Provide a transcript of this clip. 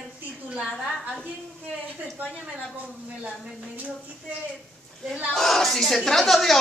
Titulada, alguien que de España me dijo, quite, es la Si se trata de